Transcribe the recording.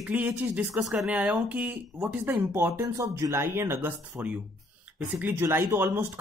ये चीज डिस्कस करने आया हूं कि what is the importance of July and August for you. Basically July तो ऑलमोस्ट।